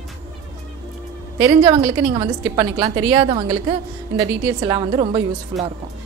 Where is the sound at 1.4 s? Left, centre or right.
Centre.